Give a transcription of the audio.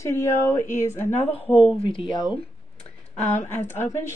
Video is another haul video. As I've been